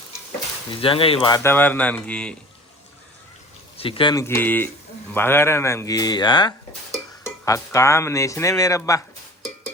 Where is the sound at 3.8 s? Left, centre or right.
Centre.